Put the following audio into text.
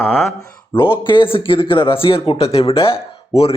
லோகேஷுக்கு இருக்கிற ரசிகர் கூட்டத்தை விட ஒரு